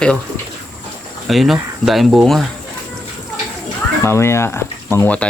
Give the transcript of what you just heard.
Oh. Ayun oh, daing bunga. Mamaya, manguha tayo.